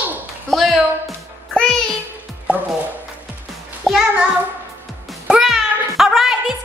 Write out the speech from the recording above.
Blue. Green. Purple. Yellow. Brown. All right, these